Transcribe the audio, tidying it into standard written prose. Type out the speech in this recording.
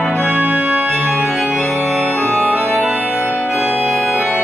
(no speech)